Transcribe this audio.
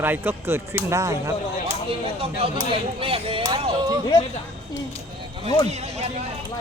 อะไรก็เกิดขึ้นได้ครับ นู่น